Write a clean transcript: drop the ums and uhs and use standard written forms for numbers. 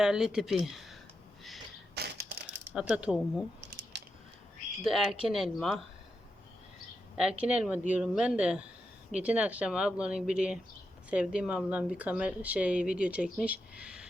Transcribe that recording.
Yerli tipi ata tohumu. Bu da erken elma. Erken elma diyorum ben de. Geçen akşam ablanın biri, sevdiğim ablam bir kamera video çekmiş.